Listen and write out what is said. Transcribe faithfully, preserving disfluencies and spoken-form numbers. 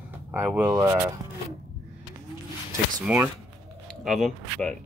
I will uh, take some more of them, but.